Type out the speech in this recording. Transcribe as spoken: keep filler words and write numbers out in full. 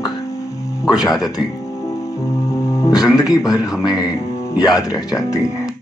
कुछ आदतें जिंदगी भर हमें याद रह जाती हैं।